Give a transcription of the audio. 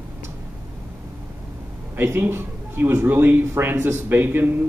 I think he was really Francis Bacon.